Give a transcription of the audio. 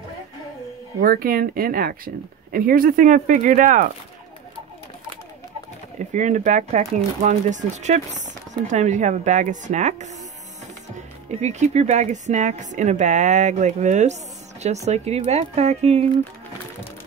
Working in action. And here's the thing I figured out. If you're into backpacking long distance trips, sometimes you have a bag of snacks. If you keep your bag of snacks in a bag like this, just like you do backpacking,